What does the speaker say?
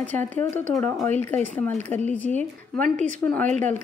चाहते हो तो थोड़ा ऑयल का इस्तेमाल कर लीजिए। 1 टीस्पून ऑयल डाल।